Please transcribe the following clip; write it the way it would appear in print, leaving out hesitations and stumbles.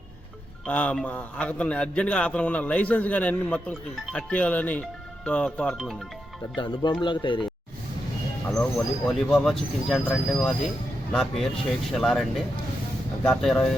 అతన్ని అర్జెంటుగా అతను ఉన్న లైసెన్స్ కానీ అన్ని మొత్తం కట్ చేయాలని కోరుతున్నానండి. పెద్ద అనుభవంలాగా తయారైంది. హలో, ఒలిబాబా చికెన్ సెంటర్ అండి మాది. నా పేరు షేక్ షిలార్ అండి. గత 20